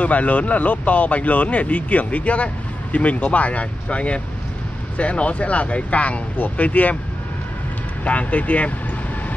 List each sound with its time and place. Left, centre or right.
0.0 s speech: left
8.0 s speech: left